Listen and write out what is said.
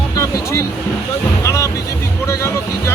মিছিল তারা বিজেপি করে গেল কি।